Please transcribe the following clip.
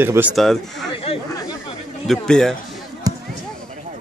Stade de P1.